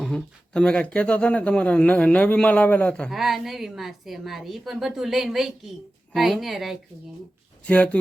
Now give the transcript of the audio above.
તમે કાંઈક કહેતા હતા ને, તમારા નવીમાં લાવેલા હતા? હા, નવી માં છે મારી. ઈ પણ બધું લઈને વહી ગઈ, કાંઈ ને રાખ્યું એને. જે હતું.